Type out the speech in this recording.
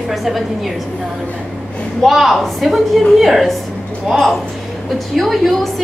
For 17 years with another man. Wow, 17 years. Wow. But you.